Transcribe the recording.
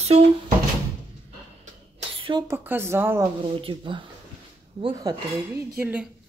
Все показала вроде бы. Выход вы видели.